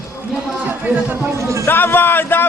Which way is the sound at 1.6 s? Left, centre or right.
Left.